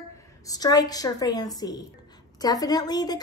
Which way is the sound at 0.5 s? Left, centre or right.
Centre.